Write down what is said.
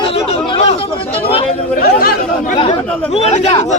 నువ్వు.